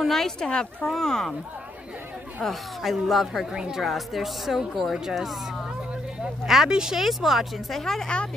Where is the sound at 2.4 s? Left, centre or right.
Centre.